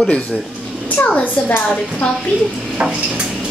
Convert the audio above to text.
What is it? Tell us about it, puppy.